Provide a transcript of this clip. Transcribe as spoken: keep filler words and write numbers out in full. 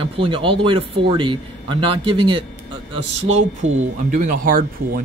I'm pulling it all the way to forty. I'm not giving it a, a slow pull. I'm doing a hard pull.